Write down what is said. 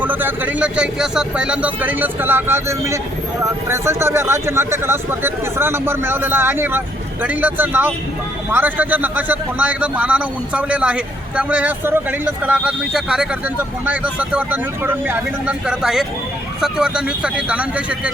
बोलत आहेत. गडहिंग्लजच्या इतिहासात पहिल्यांदाच गडहिंग्लज कला अकादमीने 63व्या राज्य नाट्य कला स्पर्धेत तिसरा नंबर मिळवलेला आहे आणि गडहिंग्लजचं नाव महाराष्ट्राच्या नकाशात पुन्हा एकदा मानानं उंचावलेलं आहे. त्यामुळे ह्या सर्व गडहिंग्लज कला अकादमीच्या कार्यकर्त्यांचं पुन्हा एकदा सत्यवार्ता न्यूजकडून मी अभिनंदन करत आहे. सत्यवार्ता न्यूजसाठी धनंजय शेट्टी.